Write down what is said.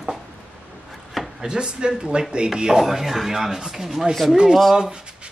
I just didn't like the idea of that, to be honest. Fucking like a glove.